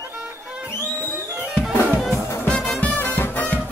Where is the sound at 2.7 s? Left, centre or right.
Left.